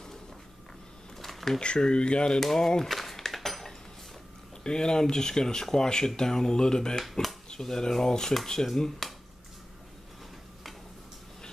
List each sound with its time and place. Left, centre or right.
1.2 s a sound: centre
1.6 s speech: left
2.4 s speech: centre
2.9 s dishes: centre
4.6 s speech: centre